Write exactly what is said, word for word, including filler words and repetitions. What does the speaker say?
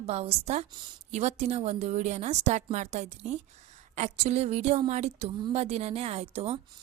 ಭಾವಿಸ್ತಾ ಇವತ್ತಿನ ಒಂದು ವಿಡಿಯೋನ ಸ್ಟಾರ್ಟ್ ಮಾಡ್ತಾ ಇದ್ದೀನಿ. ಆ್ಯಕ್ಚುಲಿ ವಿಡಿಯೋ ಮಾಡಿ ತುಂಬ ದಿನವೇ ಆಯಿತು.